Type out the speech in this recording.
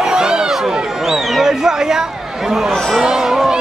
On ne voit rien.